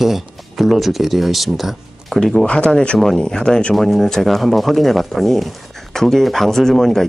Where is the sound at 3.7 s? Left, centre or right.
Centre.